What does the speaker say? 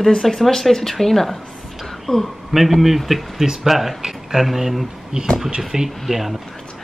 There's like so much space between us. Oh. Maybe move this back and then you can put your feet down.